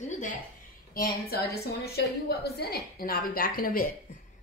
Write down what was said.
Do that. And so I just want to show you what was in it, and I'll be back in a bit.